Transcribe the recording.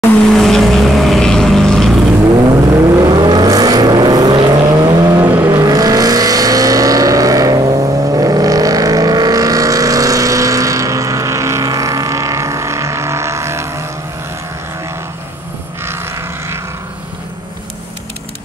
(no speech)